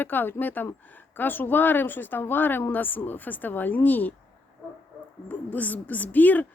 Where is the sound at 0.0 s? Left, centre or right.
Left.